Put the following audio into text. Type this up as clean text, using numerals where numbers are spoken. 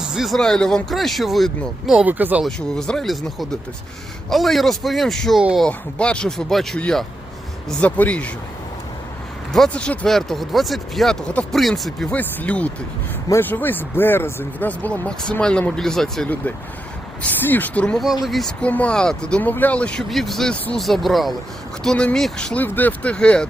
З Ізраїля вам краще видно. Ну, а ви казали, що ви в Ізраїлі знаходитесь. Але я розповім, що бачив і бачу я з Запоріжжя. 24-го, 25-го, та в принципі весь лютий, майже весь березень в нас була максимальна мобілізація людей. Всі штурмували військкомати, домовляли, щоб їх в ЗСУ забрали. Хто не міг, йшли в ДФТГ.